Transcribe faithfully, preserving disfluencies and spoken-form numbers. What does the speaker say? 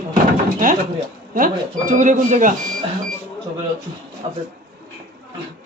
হ্যাঁ হ্যাঁ, চকরিয়া কোন জায়গা? আপনার।